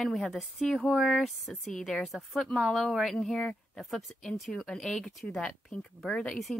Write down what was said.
And we have the seahorse. Let's see, there's a flip mallow right in here that flips into an egg to that pink bird that you see.